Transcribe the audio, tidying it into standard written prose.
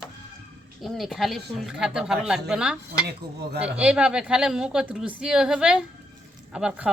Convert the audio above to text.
এমনি খালি ফুল খেতে ভালো লাগবে না, অনেক উপকার। এইভাবে খেলে মুখত রুচিও হবে, আবার খাওয়া।